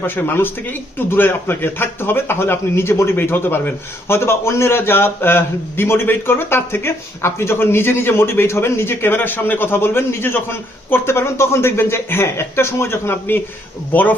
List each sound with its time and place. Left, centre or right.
0.0 s a man's voice: left
4.2 s a man's voice: left